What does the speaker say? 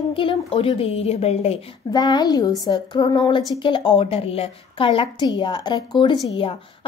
എങ്കിലും ഒരു വേരിയബിളിന്റെ വാല്യൂസ് ക്രൊണോളജിക്കൽ ഓർഡറിൽ കളക്ട് ചെയ്യുക, റെക്കോർഡ് ചെയ്യുക.